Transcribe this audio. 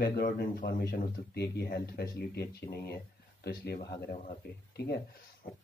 Background information हो सकती है कि हेल्थ फैसिलिटी अच्छी नहीं है तो इसलिए भाग रहे हैं वहाँ पे, ठीक है।